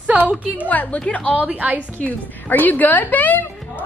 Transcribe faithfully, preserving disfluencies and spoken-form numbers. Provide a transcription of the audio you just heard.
Soaking wet. Look at all the ice cubes. Are you good, babe?